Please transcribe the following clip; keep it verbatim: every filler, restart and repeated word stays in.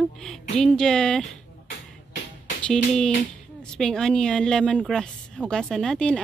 Ginger, chili, spring onion, lemongrass. Hugasan natin.